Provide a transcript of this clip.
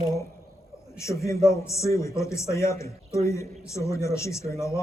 Щоб він дав сили протистояти той сьогодні рашистської навалі.